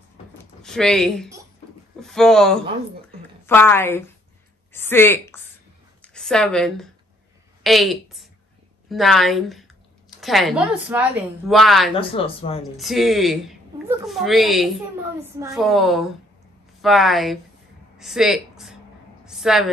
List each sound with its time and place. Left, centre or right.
0.6 s a woman's voice: centre
11.9 s a woman's voice: centre
12.7 s a woman's voice: centre
19.2 s a sound: centre